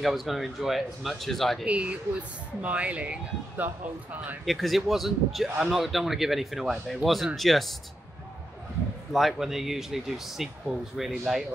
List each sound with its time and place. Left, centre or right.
0.0 s a man's voice: centre
1.7 s speech: centre
4.5 s a man's voice: centre
9.1 s a man's voice: centre